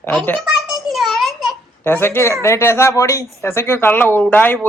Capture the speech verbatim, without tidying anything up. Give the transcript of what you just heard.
ടെസയ്ക്ക്, day ടെസ പൊടി, ടെസയ്ക്ക് കള്ള ഉടായി.